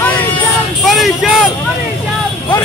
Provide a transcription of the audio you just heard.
Barishal.